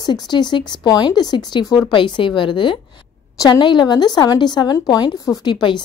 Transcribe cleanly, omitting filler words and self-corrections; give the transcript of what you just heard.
66.64 பைசே வருது. சென்னையில் வந்து 77.50 பைசே.